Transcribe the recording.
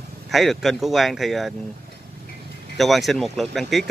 Thấy được kênh của Quang thì cho Quang xin một lượt đăng ký.